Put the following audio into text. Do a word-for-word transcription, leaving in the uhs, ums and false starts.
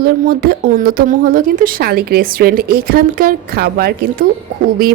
মধ্যে অন্যতম হলো কিন্তু শালিক রেস্টুরেন্ট। এখানকার খাবার কিন্তু খুবই।